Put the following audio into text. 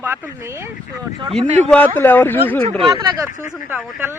బాతుల్ని ఇన్ని బాతులు ఎవరు చూసుంటారు? బాతులే కదా చూసుంటాము. తెల్ల.